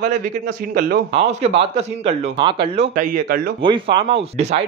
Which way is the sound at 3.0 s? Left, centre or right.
Right.